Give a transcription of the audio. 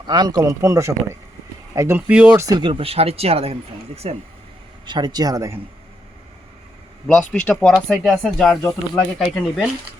Uncommon, 1500 করে, একদম pure সিল্কের উপরে। শাড়ির চেহারা দেখেন ফ্রেন্ড, দেখছেন শাড়ির চেহারা দেখেন। ব্লাউজ পিসটা পরার সাইডে আছে, যার যতটুকু লাগে কাইটে নেবেন।